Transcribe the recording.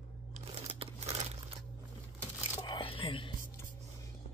Oh man.